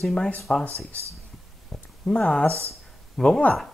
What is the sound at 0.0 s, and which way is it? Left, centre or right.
Speech, centre.